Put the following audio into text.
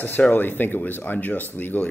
Necessarily think it was unjust legally.